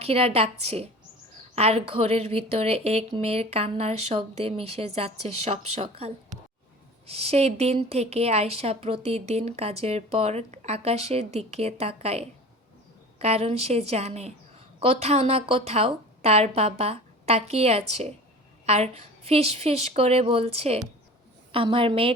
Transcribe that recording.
পাখিরা ডাকছে, আর ঘরের ভিতরে এক মেয়ের কান্নার শব্দে মিশে যাচ্ছে সব সকাল। সেই দিন থেকে আয়শা প্রতিদিন কাজের পর আকাশের দিকে তাকায়, কারণ সে জানে কোথাও না কোথাও তার বাবা তাকিয়ে আছে আর ফিসফিস করে বলছে, আমার মেয়ে।